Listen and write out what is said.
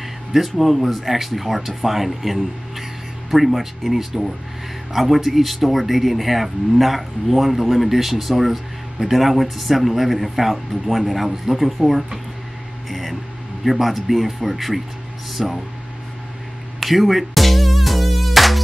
This one was actually hard to find in pretty much any store. I went to each store, they didn't have not one of the Limited Edition sodas, but then I went to 7-Eleven and found the one that I was looking for, and you're about to be in for a treat. So, cue it.